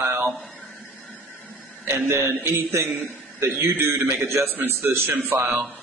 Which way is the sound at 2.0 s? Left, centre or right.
Right.